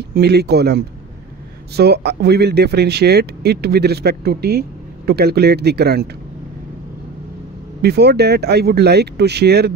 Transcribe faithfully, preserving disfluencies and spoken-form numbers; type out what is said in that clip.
millicoulomb. So uh, we will differentiate it with respect to t to calculate the current. Before that, I would like to share